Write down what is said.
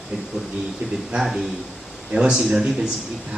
เป็นคนดีจะเป็นพระดี แต่ว่าสิ่งเหล่านี้เป็นสิ่งที่ท้า